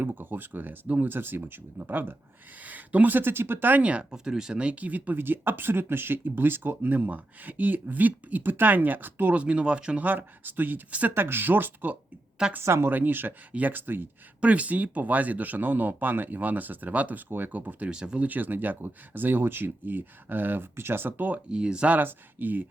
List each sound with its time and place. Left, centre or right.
0.0 s speech: right
4.1 s speech: centre; by 9.3 s right
9.3 s speech: right
10.1 s speech: right
12.6 s speech: right
12.9 s speech: right
14.4 s speech: right
17.9 s speech: centre
18.2 s speech: right
21.5 s speech: centre
21.9 s speech: right